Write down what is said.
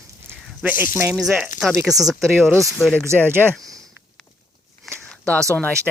Ve ekmeğimize tabii ki sızıktırıyoruz böyle güzelce. Daha sonra işte.